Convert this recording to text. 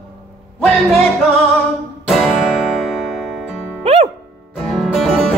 When they're gone. Woo!